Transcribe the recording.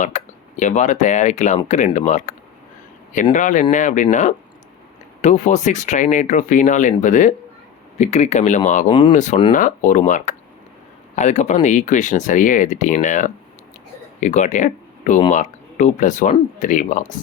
Mark. எவ்வாறு தயாரிக்கலாமுக்கு 2 mark. என்றால் என்ன அப்படின்னா 2,4,6 ட்ரைநைட்ரோஃபீனால் என்பது பிக்ரிக் அமிலம் ஆகும்னு சொன்னால் 1 மார்க். அதுக்கப்புறம் அந்த ஈக்குவேஷன் சரியாக எழுதிட்டிங்கன்னா you got a 2 mark. 2 + 1 3 marks.